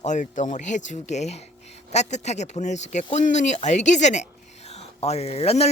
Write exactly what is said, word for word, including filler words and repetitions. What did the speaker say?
얼똥을 해주게 따뜻하게 보내줄게. 꽃눈이 얼기 전에 얼른.